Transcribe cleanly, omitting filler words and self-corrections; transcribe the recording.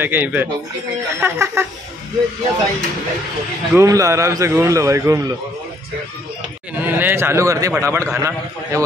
कहीं पे। घूम लो आराम से, घूम लो भाई, घूम लो। इनने चालू कर दिया फटाफट खाना। ये।